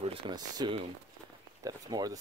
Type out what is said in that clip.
We're just going to assume that it's more of the